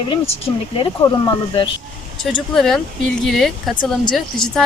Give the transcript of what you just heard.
Çevrim içi kimlikleri korunmalıdır. Çocukların bilgili, katılımcı, dijital